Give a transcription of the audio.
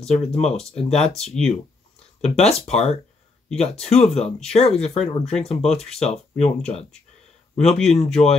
Deserve it the most, and that's you. The best part, you got two of them. Share it with your friend or drink them both yourself. We won't judge. We hope you enjoy.